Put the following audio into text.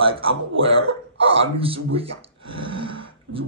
Like, I'm aware.